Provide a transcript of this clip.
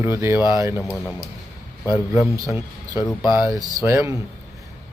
ગુરુદેવાય નમો નમઃ. પરબ્રહ્મ સ્વરૂપાય સ્વયં.